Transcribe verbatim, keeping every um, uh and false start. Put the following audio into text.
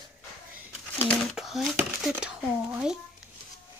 And put the toy.